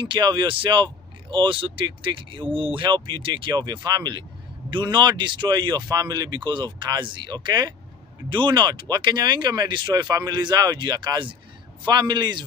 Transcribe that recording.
Care of yourself also will help you take care of your family. Do not destroy your family because of kazi, okay? Do not. Wakenya wengi wamedestroy family zao juu ya kazi. Family is